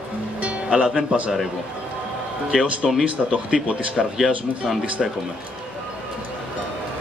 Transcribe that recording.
Αλλά δεν παζαρεύω. Και ως τον ύστατο χτύπο της καρδιάς μου θα αντιστέκομαι.